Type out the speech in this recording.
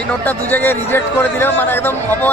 এই নোটটা দু জায়গায় রিজেক্ট করে দিলাম, মানে একদম অপমান।